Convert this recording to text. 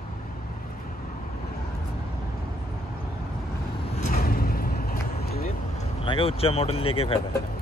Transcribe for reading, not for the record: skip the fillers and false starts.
मैं क्या ऊंचा मॉडल लेके फायदा है।